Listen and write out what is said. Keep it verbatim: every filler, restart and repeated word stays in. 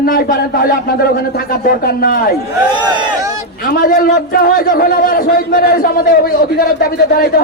নাই পারেন, তাহলে আপনাদের ওখানে থাকার দরকার নাই। আমাদের লজ্জা হয় যখন আবার শহীদ মিনারে এসে আমাদের অধিকারের দাবিতে দাঁড়াইতে।